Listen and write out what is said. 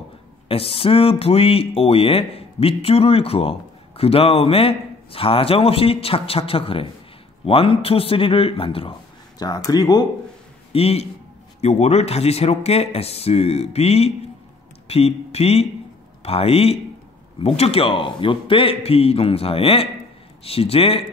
SVO에 밑줄을 그어. 그 다음에 사정없이 착착착 그래. 1, 2, 3를 만들어. 자, 그리고 이 요거를 다시 새롭게 S, B, P, P, by 목적격. 요때 비동사의 시제.